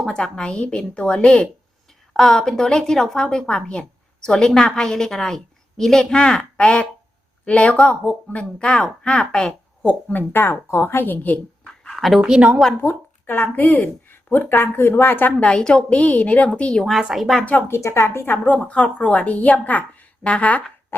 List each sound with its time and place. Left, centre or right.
0.0 s a woman's voice: centre
9.8 s speech: left
10.7 s speech: left
11.6 s a sound: centre
11.9 s speech: centre
12.2 s speech: centre
12.8 s speech: left
13.3 s speech: left
15.4 s a woman's voice: centre
17.0 s speech: centre
17.7 s a woman's voice: left
18.5 s a woman's voice: centre